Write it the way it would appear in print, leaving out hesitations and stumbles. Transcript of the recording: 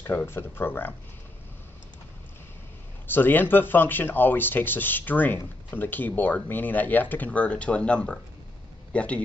Code for the program. So the input function always takes a string from the keyboard, meaning that you have to convert it to a number. You have to